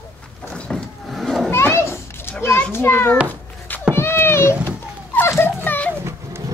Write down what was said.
Hebben we de zoer? Nee.